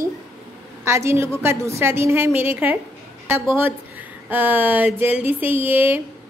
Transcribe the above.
आज इन लोगों का दूसरा दिन है मेरे घर। बहुत जल्दी से ये।